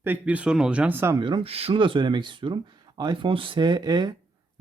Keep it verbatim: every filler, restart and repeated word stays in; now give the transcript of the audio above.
Pek bir sorun olacağını sanmıyorum. Şunu da söylemek istiyorum. iPhone S E.